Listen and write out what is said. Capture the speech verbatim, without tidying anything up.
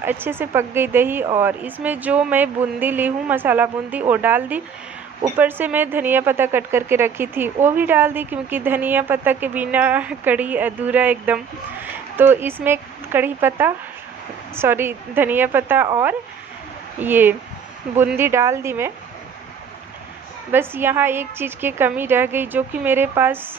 अच्छे से पक गई दही। और इसमें जो मैं बूंदी ली हूँ, मसाला बूंदी, वो डाल दी। ऊपर से मैं धनिया पत्ता कट करके रखी थी वो भी डाल दी, क्योंकि धनिया पत्ता के बिना कढ़ी अधूरा एकदम। तो इसमें कढ़ी पत्ता सॉरी धनिया पत्ता और ये बूंदी डाल दी मैं। बस यहाँ एक चीज़ की कमी रह गई जो कि मेरे पास।